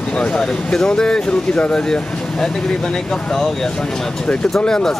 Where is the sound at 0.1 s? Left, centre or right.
Left.